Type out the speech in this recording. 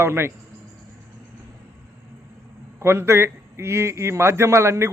ఉన్నాయి. కొంత ఈ మాధ్యమాలన్నీ.